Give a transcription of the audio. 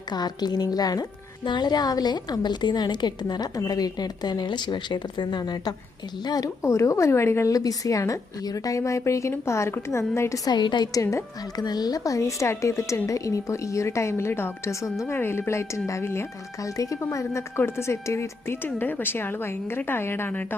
Car ക്ലീനിങ്ങിലാണ്. നാളെ രാവിലെ അമ്പലത്തിൽ നിന്നാണ് കെട്ടുനിറ. നമ്മുടെ വീട്ടിനടുത്ത് തന്നെയുള്ള ശിവക്ഷേത്രത്തിൽ നിന്നാണ് കേട്ടോ. എല്ലാവരും ഓരോ പരിപാടികളിൽ ബിസിയാണ്. ഈ ഒരു ടൈം ആയപ്പോഴേക്കിനും പാറുക്കുട്ടി നന്നായിട്ട് സൈഡായിട്ടുണ്ട്. ആൾക്ക് നല്ല പനി സ്റ്റാർട്ട് ചെയ്തിട്ടുണ്ട്. ഇനിയിപ്പോൾ ഈ ഒരു ടൈമിൽ ഡോക്ടേഴ്സ് ഒന്നും അവൈലബിൾ ആയിട്ടുണ്ടാവില്ല. തൽക്കാലത്തേക്ക് ഇപ്പോൾ മരുന്നൊക്കെ കൊടുത്ത് സെറ്റ് ചെയ്ത് ഇരുത്തിയിട്ടുണ്ട്. പക്ഷേ ആൾ ഭയങ്കര ടയേർഡാണ് കേട്ടോ.